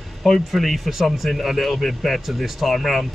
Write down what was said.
Hopefully for something a little bit better this time round.